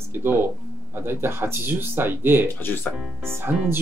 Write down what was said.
けど、大体80歳で 80歳。 30